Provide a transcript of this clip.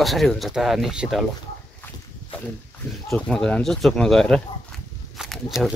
कसरी हुन्छ त अनि शीतलो? चोकमा जान्छु, चोकमा गएर।